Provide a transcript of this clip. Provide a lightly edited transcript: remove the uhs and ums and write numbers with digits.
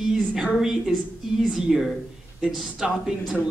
Hurry is easier than stopping to